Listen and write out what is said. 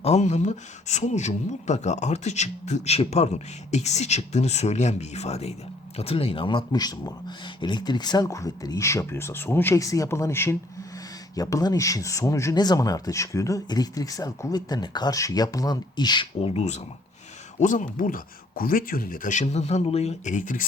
Anlamı sonucun mutlaka artı çıktı, şey pardon, eksi çıktığını söyleyen bir ifadeydi. Hatırlayın, anlatmıştım bunu. Elektriksel kuvvetleri iş yapıyorsa sonuç eksi yapılan işin sonucu ne zaman artı çıkıyordu? Elektriksel kuvvetlerine karşı yapılan iş olduğu zaman. O zaman burada kuvvet yönünde taşındığından dolayı elektriksel